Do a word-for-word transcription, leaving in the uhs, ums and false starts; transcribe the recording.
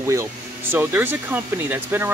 Wheel. So there's a company that's been around.